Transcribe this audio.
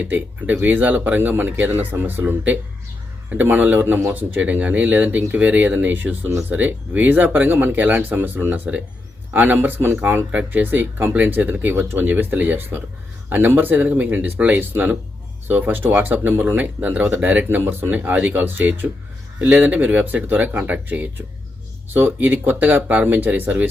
అయితే అంటే వీసాల పరంగా మనకి ఏదైనా సమస్యలు ఉంటే, అంటే మనల్ని ఎవరైనా మోసం చేయడం కానీ, లేదంటే ఇంక వేరే ఏదైనా ఇష్యూస్ ఉన్నా సరే, వీసా పరంగా మనకి ఎలాంటి సమస్యలు ఉన్నా సరే ఆ నెంబర్స్కి మనం కాంటాక్ట్ చేసి కంప్లైంట్స్ ఏదైనా ఇవ్వచ్చు అని చెప్పేసి తెలియజేస్తున్నారు. ఆ నెంబర్స్ ఏదైనా మీకు నేను డిస్ప్లే ఇస్తున్నాను. సో ఫస్ట్ వాట్సాప్ నెంబర్లు ఉన్నాయి, దాని తర్వాత డైరెక్ట్ నెంబర్స్ ఉన్నాయి, ఆది కాల్స్ చేయొచ్చు, లేదంటే మీరు వెబ్సైట్ ద్వారా కాంటాక్ట్ చేయొచ్చు. సో ఇది కొత్తగా ప్రారంభించారు ఈ సర్వీస్.